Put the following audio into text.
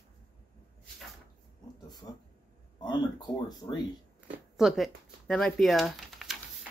What the fuck? Armored Core 3. Flip it. That might be a...